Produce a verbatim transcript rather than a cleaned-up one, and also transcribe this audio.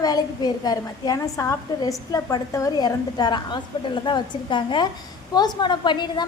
வேலைக்கு போயிருக்காரு. மத்தியானம் சாப்பிட்டு ரெஸ்ட்டில் படுத்தவர் இறந்துட்டாராம். ஹாஸ்பிட்டலில் தான் வச்சுருக்காங்க. போஸ்ட்மார்ட்டம் பண்ணிட்டு தான்.